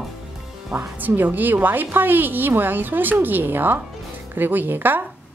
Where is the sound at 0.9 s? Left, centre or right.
Right.